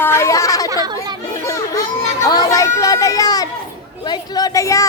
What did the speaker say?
Ayan. Oh, may clue na yan. May clue na yan.